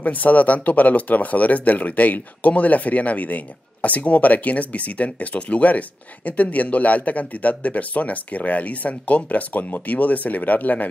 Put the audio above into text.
Pensada tanto para los trabajadores del retail como de la feria navideña, así como para quienes visiten estos lugares, entendiendo la alta cantidad de personas que realizan compras con motivo de celebrar la Navidad.